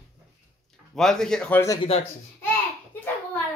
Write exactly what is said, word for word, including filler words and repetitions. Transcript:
Βάλτε χέρι, χωρίς να κοιτάξεις. Ε, δεν το έχω βάλει.